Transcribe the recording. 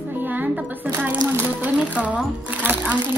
So, ayan, tapos na tayo magluto nito. At ang